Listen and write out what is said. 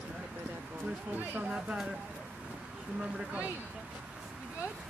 Hit by that ball. Please focus on that batter. Just remember to call. You good?